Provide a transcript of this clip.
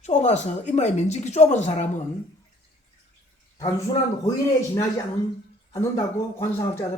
좁아서 이마의 면적이 좁은 사람은 단순한 호인에 지나지 않는다고 관상학자들은.